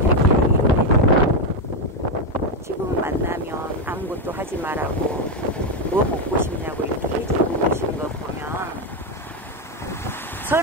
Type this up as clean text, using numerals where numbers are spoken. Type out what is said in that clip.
이렇게 지금 만나면 아무것도 하지 말라고 뭐 먹고 싶냐고 이렇게 해주신 거 보면.